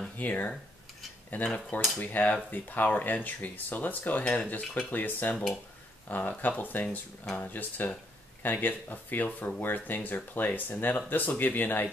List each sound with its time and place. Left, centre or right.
0.2 s speech: left